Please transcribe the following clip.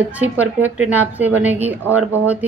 अच्छी परफेक्ट नाप से बनेगी और बहुत ही।